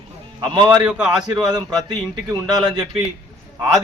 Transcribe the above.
అమ్మవారి యొక్క ఆశీర్వాదం ప్రతి ఇంటికి ఉండాలని చెప్పి. ఆది.